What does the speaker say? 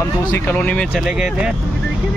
हम दूसरी कॉलोनी में चले गए थे।